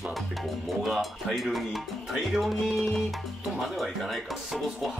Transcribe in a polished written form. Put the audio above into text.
まってこう藻が大量に、大量にとまではいかないか、そこそこ。